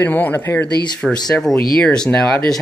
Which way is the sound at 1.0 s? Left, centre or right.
Centre.